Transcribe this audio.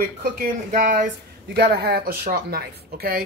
With cooking, guys, you gotta have a sharp knife, okay?